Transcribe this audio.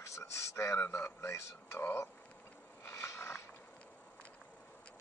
Standing up nice and tall.